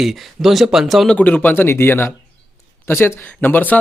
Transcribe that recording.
255 कोटी रुपयांचा निधी येणार. तसेच नंबर 7.